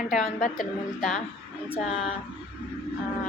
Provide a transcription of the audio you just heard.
ಗಂಟೆ ಒಂದು ಬತ್ತುಂಡು ಮುಲ್ತ ಅಂಚ.